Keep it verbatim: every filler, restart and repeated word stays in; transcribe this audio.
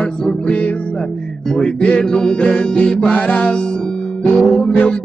Surpresa foi ver num grande embaraço o meu.